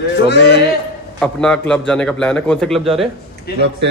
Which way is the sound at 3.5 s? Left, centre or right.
Left.